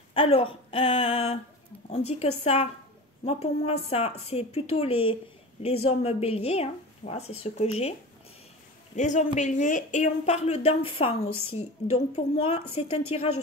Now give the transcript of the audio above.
Alors, on dit que ça, moi pour moi, ça, c'est plutôt les hommes béliers. Hein. Voilà, c'est ce que j'ai. Les hommes béliers, et on parle d'enfants aussi. Donc pour moi, c'est un tirage.